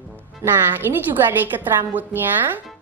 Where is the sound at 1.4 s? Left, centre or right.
Right.